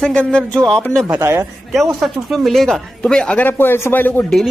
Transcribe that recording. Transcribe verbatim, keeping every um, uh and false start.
के अंदर जो आपने बताया क्या वो सच में मिलेगा? तो भाई अगर आपको ऐसे भाई लोगों को डेली।